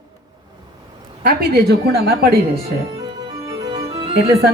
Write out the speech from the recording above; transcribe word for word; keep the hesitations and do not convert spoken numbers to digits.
આપી દેજો, ખૂણામાં પડી રહેશે. એટલે.